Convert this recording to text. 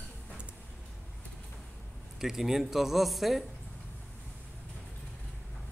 Que 512.